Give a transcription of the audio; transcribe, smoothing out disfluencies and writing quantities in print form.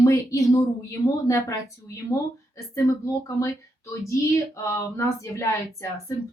Ми ігноруємо, не працюємо з цими блоками, тоді в нас з'являються симптоми.